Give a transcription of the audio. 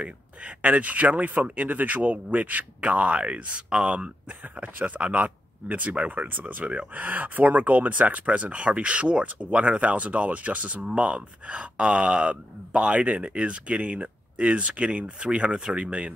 And it's generally from individual rich guys. I'm not mincing my words in this video. Former Goldman Sachs president Harvey Schwartz, $100,000 just this month. Biden is getting $330 million.